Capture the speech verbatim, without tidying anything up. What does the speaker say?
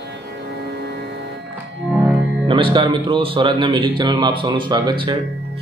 નમસ્કાર મિત્રો, સ્વરાજના મ્યુઝિક ચેનલમાં આપ સૌનું સ્વાગત છે.